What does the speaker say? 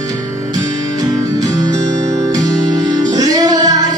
Live life.